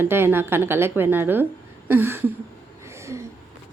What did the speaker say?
అంటే ఆయన కనకలేకపోయినాడు.